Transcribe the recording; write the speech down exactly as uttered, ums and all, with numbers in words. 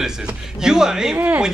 You are able, when